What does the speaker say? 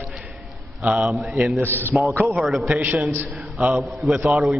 In this small cohort of patients with autoimmune.